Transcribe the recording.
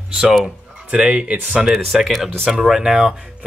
So today it's Sunday the 2nd of December right now.